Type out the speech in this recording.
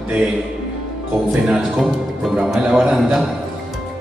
De Comfenalco, programa de la Baranda.